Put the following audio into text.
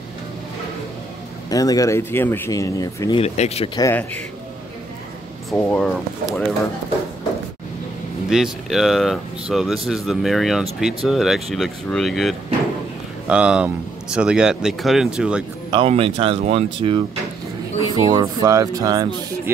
And they got an ATM machine in here if you need extra cash for whatever. This is the Marion's Pizza. It actually looks really good. So they cut it into like how many times? 1, 2, 4, 5 times.